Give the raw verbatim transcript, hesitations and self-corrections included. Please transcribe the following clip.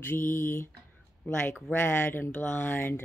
G, like red and blonde.